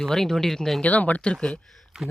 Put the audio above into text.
இது வரைக்கும் தோண்டி இருக்குங்க. இங்கே தான் படுத்திருக்கு.